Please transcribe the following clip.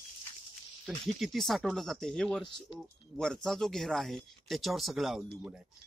तर ही किती साठवलं जाते हे वरचा जो घेरा आहे त्याच्यावर सगळं अवलंबून आहे.